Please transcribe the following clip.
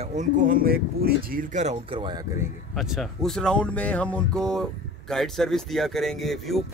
उनको हम एक पूरी झील का राउंड करवाया करेंगे। अच्छा। उस राउंड में हम उनको गाइड सर्विस दिया करेंगे, व्यू।